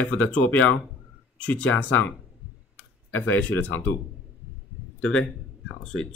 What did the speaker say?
F 的坐标去加上 FH 的长度，对不对？好，所以。